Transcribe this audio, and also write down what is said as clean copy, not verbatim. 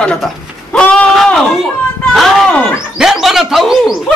बनता। हाँ। ढेर बनत हूँ।